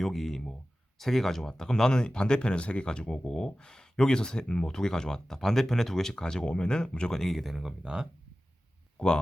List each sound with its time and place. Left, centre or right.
0.0 s speech: centre
7.2 s speech: centre
7.8 s speech: centre
9.0 s speech: centre